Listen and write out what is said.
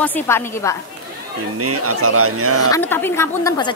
Sih, Pak, niki, Pak? Ini acaranya Anu, tapi ngapunten, bahasa.